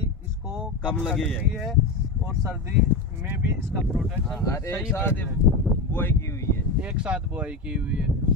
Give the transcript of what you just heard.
इसको कम लगी है और सर्दी में भी इसका प्रोटेक्शन एक साथ बुआई की हुई है, एक साथ बुआई की हुई है।